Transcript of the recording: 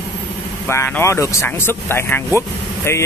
Và nó được sản xuất tại Hàn Quốc. Thì